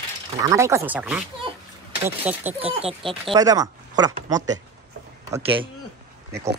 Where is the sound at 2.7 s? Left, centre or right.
Right.